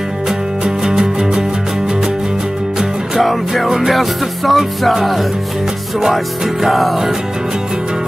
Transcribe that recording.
Там, где вместо солнца свастика.